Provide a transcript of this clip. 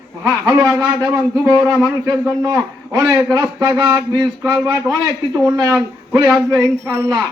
হালুয়াঘাট এবং ধোবাউড়া মানুষের জন্য অনেক রাস্তাঘাট, ব্রিজ, কালভার্ট, অনেক কিছু উন্নয়ন খুলে আসবে ইনশাআল্লাহ।